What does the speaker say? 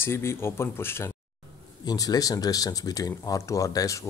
CB open position, insulation resistance between R to R dash.